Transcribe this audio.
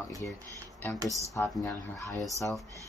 Here, Empress is popping out in her higher self.